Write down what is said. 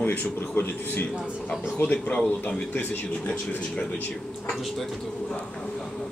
Якщо приходять всі, а приходить, як правило, там від 1000 до 2000 глядачів. Ви ж дайте договорити.